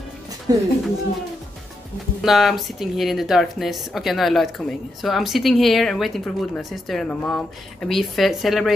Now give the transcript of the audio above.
Now I'm sitting here in the darkness. Okay, now light coming. So I'm sitting here and waiting for Hood, my sister and my mom, and we celebrate.